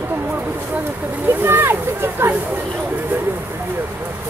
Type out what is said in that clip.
Потом мы будем выкладывать в кабинет.